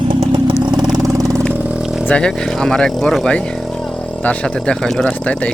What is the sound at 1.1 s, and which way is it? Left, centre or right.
Vehicle, right.